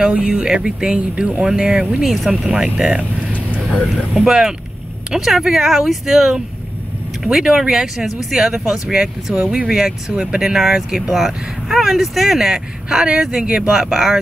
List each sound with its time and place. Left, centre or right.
0.1 s speech: centre
4.1 s speech: centre